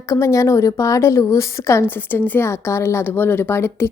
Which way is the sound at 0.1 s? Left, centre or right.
Left.